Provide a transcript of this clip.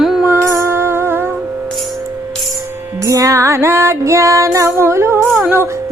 జ్ఞాన జ్ఞానములోను.